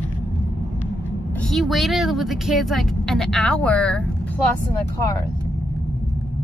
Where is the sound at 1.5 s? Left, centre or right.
Centre.